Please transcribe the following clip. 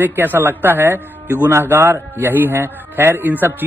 देख के ऐसा लगता है कि गुनाहगार यही हैं। खैर, इन सब।